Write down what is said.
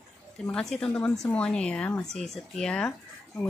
Terima kasih teman-teman semuanya ya, masih setia.